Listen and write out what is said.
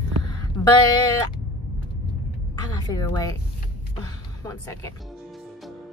But I gotta figure a way. 1 second.